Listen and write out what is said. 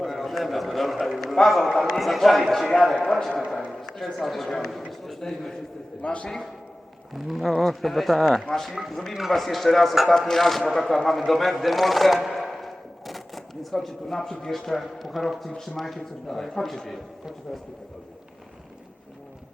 Paweł, tam nie czajcie się, Jarek, chodźcie tutaj. Ten sam poziom. Masz ich? No, chyba tak. Masz ich? Zrobimy was jeszcze raz, ostatni raz, bo taka mamy demolkę. Więc chodźcie tu naprzód jeszcze, pucharowcy, trzymajcie coś tutaj. Chodźcie, chodźcie teraz tutaj.